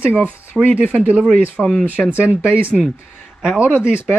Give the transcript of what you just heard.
Of three different deliveries from Shenzhen Bayzn. I ordered these